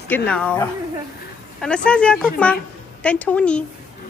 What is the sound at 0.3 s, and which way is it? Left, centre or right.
Speech, centre.